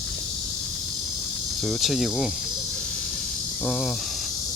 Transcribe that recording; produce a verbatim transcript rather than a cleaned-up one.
그래서 이 책이고 어.